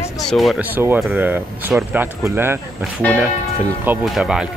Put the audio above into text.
الصور بتاعته كلها مدفونة في القبو تبع.